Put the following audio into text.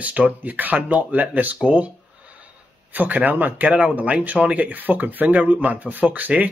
Done. You cannot let this go. Fucking hell, man. Get it out of the line, Charlie. Get your fucking finger root, man, for fuck's sake.